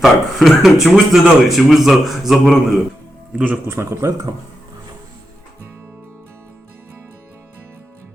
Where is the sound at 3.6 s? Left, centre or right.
Right.